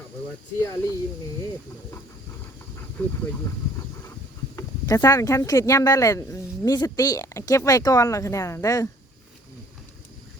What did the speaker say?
ไปว่าเสียอีหลีนี่พี่น้อง คิดไปอยู่. กะซั่น คันคิดยามใดแหละ มีสติ เก็บไว้ก่อนล่ะคะแนนเด้อ